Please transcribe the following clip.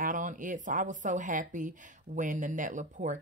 Out on it. So I was so happy when Nanette Lepore